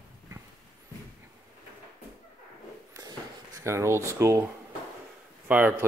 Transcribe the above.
It's got an old school fireplace.